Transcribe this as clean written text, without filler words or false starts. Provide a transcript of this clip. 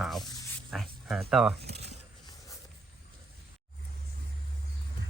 าว ไปหาต่อ